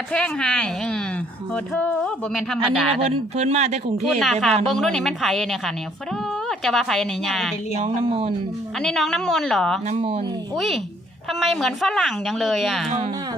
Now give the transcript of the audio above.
แพงให้โอ้โธ่บ่แม่นธรรมดา อันนี้นะเพิ่นมาแต่กรุงเทพ พูดนาค่ะเบิ่งดูนี่แม่นไผเนี่ยค่ะเนี่ยฟดจะว่าไผเนี่ยยา น้องน้ำมนต์ อันนี้น้องน้ำมนต์เหรอ น้ำมนต์ อุ้ยทำไมเหมือนฝรั่งจังเลยอ่ะ เขาหน้า